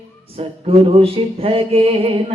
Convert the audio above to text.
ಸದ್ಗುರು ಸಿದ್ಧಗೆ.